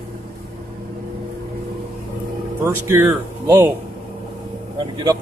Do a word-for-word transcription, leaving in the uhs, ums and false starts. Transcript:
First gear, low. Trying to get up.